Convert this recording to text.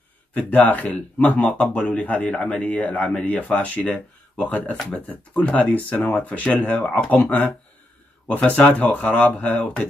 في الداخل. مهما طبلوا لهذه العملية، العملية فاشلة، وقد أثبتت كل هذه السنوات فشلها وعقمها وفسادها وخرابها.